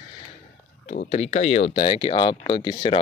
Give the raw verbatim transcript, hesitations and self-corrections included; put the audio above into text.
तो तरीका ये होता है कि आप किससे।